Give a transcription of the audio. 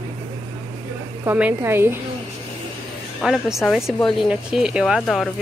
Comenta aí. Olha, pessoal, esse bolinho aqui eu adoro, viu?